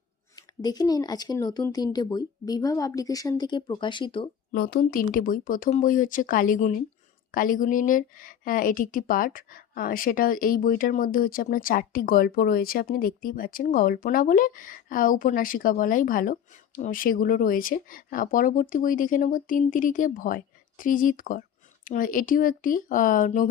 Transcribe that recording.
দেখে নিন আজকের নতুন তিনটে বই, বিভা পাবলিকেশন থেকে প্রকাশিত নতুন তিনটে বই। প্রথম বই হচ্ছে কালীগুনিন। কালীগুনিনের এটি একটি পার্ট, সেটা এই বইটার মধ্যে হচ্ছে আপনার চারটি গল্প রয়েছে, আপনি দেখতেই পাচ্ছেন। গল্প না বলে উপন্যাসিকা বলাই ভালো, সেগুলো রয়েছে। পরবর্তী বই দেখে নেব তিন তিরিকে ভয়, ত্রিজিৎ কর। এটিও একটি।